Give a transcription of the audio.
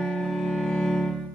(no speech)